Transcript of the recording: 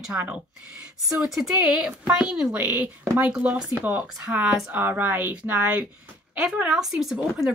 Channel. So today, finally, my Glossybox has arrived. Now, everyone else seems to have opened their